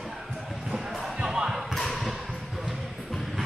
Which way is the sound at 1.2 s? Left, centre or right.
Centre.